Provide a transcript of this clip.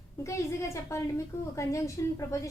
ఇంకా ఈజీగా చెప్పాలంటే మీకు కంజంక్షన్ ప్రపోజిషన్.